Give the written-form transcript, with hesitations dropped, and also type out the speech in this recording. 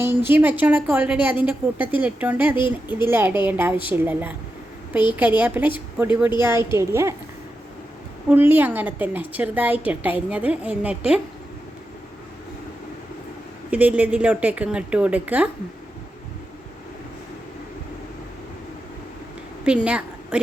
ഇഞ്ചിയും പച്ചമുളകൊക്കെ ഓൾറെഡി അതിന്റെ കൂട്ടത്തിലിട്ടുകൊണ്ട് അത് ഇതിൽ ആഡ് ചെയ്യേണ്ട ആവശ്യമില്ലല്ലോ. അപ്പോൾ ഈ കരിയാപ്പില പൊടി പൊടിയായിട്ട് അരിയുക. ഉള്ളി അങ്ങനെ തന്നെ ചെറുതായിട്ടിട്ട് അരിഞ്ഞത്. എന്നിട്ട് ഇതിലോട്ടേക്ക് അങ്ങ് ഇട്ട് കൊടുക്കുക. പിന്നെ ഒരു